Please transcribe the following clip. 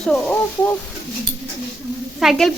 Of of cycle.